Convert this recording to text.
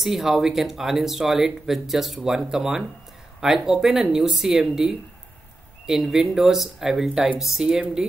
See how we can uninstall it with just one command. I'll open a new CMD. In Windows, I will type CMD.